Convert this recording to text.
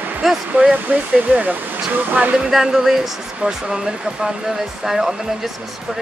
Ya spor yapmayı seviyorum. Şimdi bu pandemiden dolayı işte spor salonları kapandı vesaire. Ondan öncesinde spora